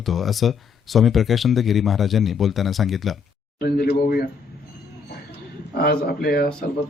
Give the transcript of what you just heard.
असं स्वामी प्रकाशानंद गिरी महाराजांनी बोलताना सांगितलं. अंजली वाहूया. आज आपल्या या सरबत.